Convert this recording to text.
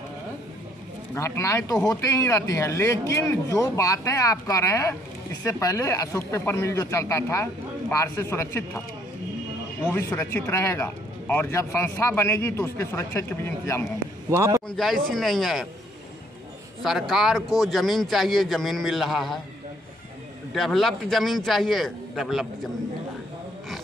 घटनाएं तो होते ही रहती हैं, लेकिन जो बातें आप कर रहे हैं, इससे पहले अशोक पेपर मिल जो चलता था बाढ़ से सुरक्षित था, वो भी सुरक्षित रहेगा और जब संस्था बनेगी तो उसके सुरक्षा के भी इंतजाम होंगे। वहाँ पर गुंजाइश ही नहीं है। सरकार को जमीन चाहिए, जमीन मिल रहा है। डेवलप्ड जमीन चाहिए, डेवलप्ड जमीन मिल रहा है।